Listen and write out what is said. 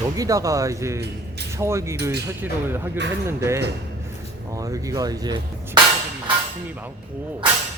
여기다가 이제 샤워기를 설치를 하기로 했는데 여기가 이제 집들이 짐이 많고.